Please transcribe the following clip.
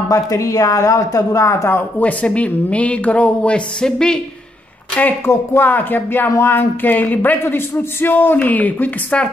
Batteria ad alta durata USB, micro USB. Ecco qua che abbiamo anche il libretto di istruzioni, quick start.